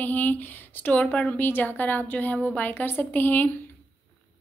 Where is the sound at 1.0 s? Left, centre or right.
Centre.